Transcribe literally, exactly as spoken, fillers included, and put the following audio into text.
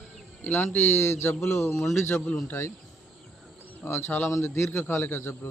ఇలాంటి జబ్బులు మొండి జబ్బులు ఉంటాయి. చాలామంది దీర్ఘకాలిక జబ్బులు.